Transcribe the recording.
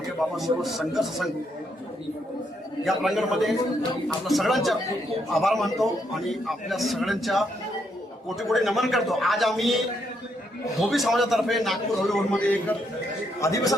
बाबा सेवक संघर्ष संघ या प्रांगणमध्ये आपल्या सगळ्यांच्या खूप खूप आभार मानतो आणि आपल्या सगळ्यांच्या कोटी कोटी नमन करतो. आज आम्ही धोबी समाजातर्फे नागपूर रविभवनमध्ये एक अधिवेशन.